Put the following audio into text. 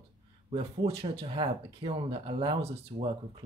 We are fortunate to have a kiln that allows us to work with clay.